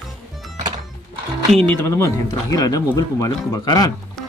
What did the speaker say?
Ini teman-teman, yang terakhir ada mobil pemadam kebakaran.